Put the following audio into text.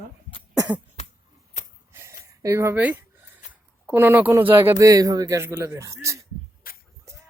এইভাবেই কোনো না কোনো জায়গা দিয়ে এইভাবে গ্যাসগুলো বের হচ্ছে।